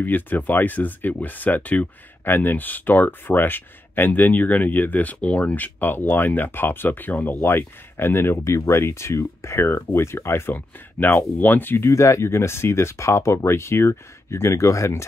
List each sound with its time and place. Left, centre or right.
0.0 s speech: left
11.9 s speech: left